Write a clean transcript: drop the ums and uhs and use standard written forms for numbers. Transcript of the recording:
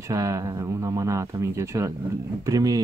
Cioè, una manata, minchia. Cioè, i primi.